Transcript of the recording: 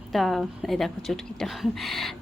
তা এই দেখো চুটকিটা।